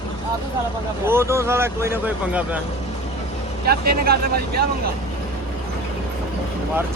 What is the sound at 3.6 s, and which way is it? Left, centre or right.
Speech, right.